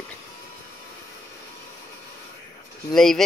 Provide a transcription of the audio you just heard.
Leave it.